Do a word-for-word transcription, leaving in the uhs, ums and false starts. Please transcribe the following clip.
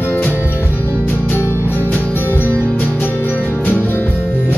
(no speech)